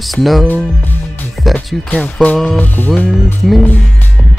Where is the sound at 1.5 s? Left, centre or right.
Left.